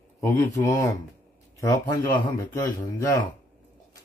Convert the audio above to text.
여기 지금 개업한 지가 한 몇 개월 됐는데.